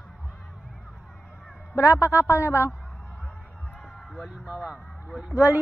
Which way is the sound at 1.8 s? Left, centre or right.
Left.